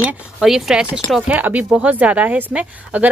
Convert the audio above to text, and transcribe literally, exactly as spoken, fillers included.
है। और ये फ्रेश स्टॉक है, अभी बहुत ज़्यादा है इसमें। अगर।